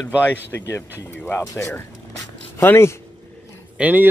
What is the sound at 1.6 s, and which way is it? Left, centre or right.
Speech, left.